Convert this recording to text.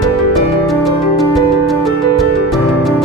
(no speech)